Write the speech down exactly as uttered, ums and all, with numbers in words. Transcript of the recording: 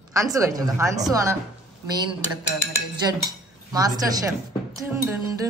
ഹൻസു കഴിച്ചോ? ഹൻസു ആണ് മെയിൻ ഇവിടുത്തെ മറ്റേ judge, master chef.